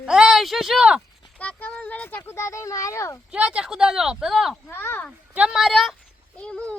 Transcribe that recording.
એ શું શું? કાકા, મને ચકુ દાદા માર્યો. ક્યાં ચકુ દાદો પેલો? હા. કેમ માર્યો? એ હું.